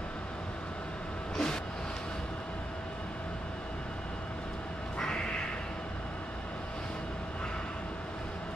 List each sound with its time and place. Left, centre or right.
1.3 s vehicle: centre
4.9 s crow: left